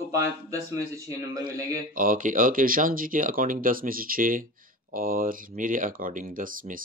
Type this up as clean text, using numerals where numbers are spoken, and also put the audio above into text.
5, 10 में से 6 नंबर मिलेंगे। ओके, ईशान जी के अकॉर्डिंग 10 में से 6 और मेरे अकॉर्डिंग 10 में।